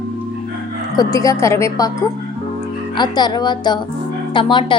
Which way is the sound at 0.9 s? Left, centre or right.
Centre.